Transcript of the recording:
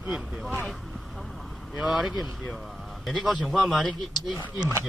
记毋著。对啊，你记毋著啊！你阁想看觅，你记毋著。